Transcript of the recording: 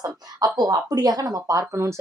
அப்போ அப்படியாக நம்ம பார்க்கணும்னு.